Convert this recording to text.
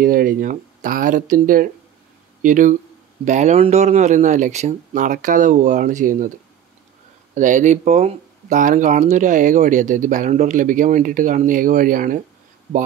ചെയ്ത് കഴിഞ്ഞാൽ താരത്തിന്റെ ഈ ഒരു ബാലോൺ ഡോർ എന്ന് പറയുന്ന ലക്ഷ്യം നടക്കാതെ പോവുകയാണ് ചെയ്യുന്നത്. അതായത് ഇപ്പോൾ താരം കാണുന്നൊരു ഏക വഴി, അതായത് ബാലോൺ ഡോർ ലഭിക്കാൻ വേണ്ടിയിട്ട് കാണുന്ന ഏക വഴിയാണ്.